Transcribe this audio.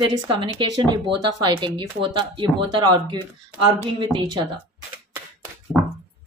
There is communication, you both are fighting, you both are arguing with each other.